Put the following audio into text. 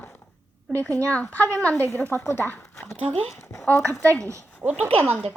우리 그냥 pop it 만들기로 바꾸자. 갑자기? 어, 갑자기. 어떻게 만들?